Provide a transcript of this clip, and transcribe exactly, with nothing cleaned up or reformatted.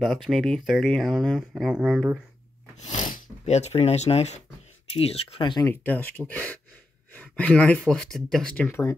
Bucks maybe, thirty, I don't know. I don't remember. Yeah, it's a pretty nice knife. Jesus Christ, I need dust. Look, my knife left a dust imprint.